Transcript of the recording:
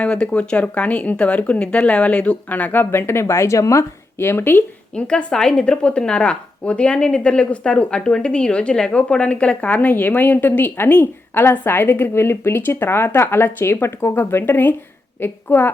వద్దకు వచ్చారు, కానీ ఇంతవరకు నిద్ర లేవలేదు అనగా వెంటనే బాయిజమ్మ, ఏమిటి ఇంకా సాయి నిద్రపోతున్నారా? ఉదయాన్నే నిద్ర లెగుస్తారు, అటువంటిది ఈరోజు లేకపోవడానికి గల కారణం ఏమై ఉంటుంది అని అలా సాయి దగ్గరికి వెళ్ళి పిలిచి తర్వాత అలా చేయి పట్టుకోగా వెంటనే ఎక్కువ.